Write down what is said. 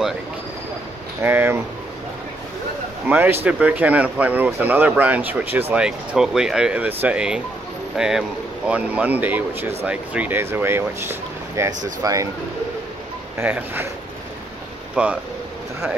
Like, managed to book in an appointment with another branch, which is like totally out of the city, on Monday, which is like 3 days away, which I guess is fine. But that